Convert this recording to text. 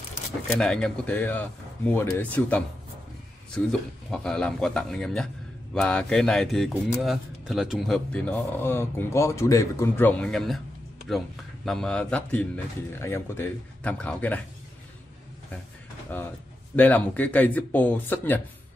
Cái này anh em có thể mua để sưu tầm, sử dụng hoặc là làm quà tặng anh em nhé. Và cây này thì cũng thật là trùng hợp thì nó cũng có chủ đề về con rồng anh em nhé. Rồng năm Giáp Thìn này thì anh em có thể tham khảo cái này. Đây là một cái cây Zippo xuất Nhật.